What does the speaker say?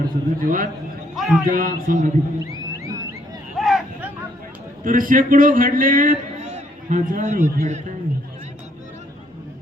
धन्यवाद तुमच्या सामनात. तर शेकडो घडलेत, हजारो घडताय.